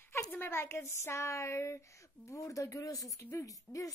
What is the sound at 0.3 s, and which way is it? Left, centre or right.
A woman's voice, left.